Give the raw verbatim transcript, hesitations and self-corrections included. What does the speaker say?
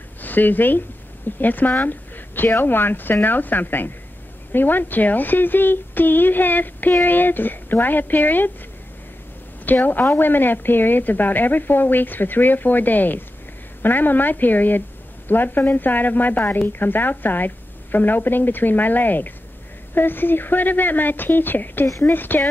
Susie? Yes, Mom? Jill wants to know something. What do you want, Jill? Susie, do you have periods? Do, do I have periods? Jill, all women have periods about every four weeks for three or four days. When I'm on my period, blood from inside of my body comes outside from an opening between my legs. Well, Susie, what about my teacher? Does Miss Jones